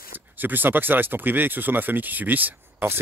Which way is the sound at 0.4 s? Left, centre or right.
Right.